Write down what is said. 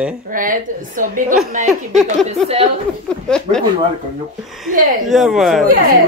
Right? So big up Mikey, big up yourself. Yes. Yeah, man. Yeah.